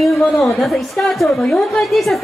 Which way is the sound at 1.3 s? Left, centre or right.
Centre.